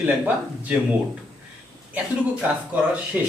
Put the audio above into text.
লিখবা যে মোট। এতটুকু কাজ করার শেষ।